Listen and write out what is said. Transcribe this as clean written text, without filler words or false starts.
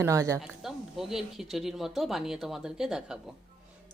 নেওয়া যাক। একদম ভোগের খিচুড়ির মতো বানিয়ে তোমাদেরকে দেখাবো।